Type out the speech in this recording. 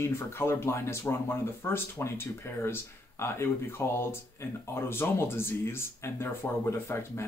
For colorblindness were on one of the first 22 pairs, it would be called an autosomal disease and therefore would affect men.